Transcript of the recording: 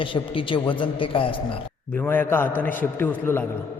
शेपटीचे वजन ते काय असणार? भीमा एका हाताने शेपटी उचलू लागला.